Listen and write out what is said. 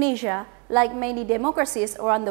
Indonesia, like many democracies around the